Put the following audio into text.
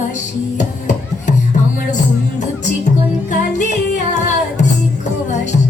আসিয়া, আমার বন্ধু চিকন কালিয়া দেখো।